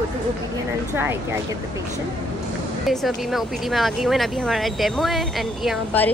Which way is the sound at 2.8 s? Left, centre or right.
Centre.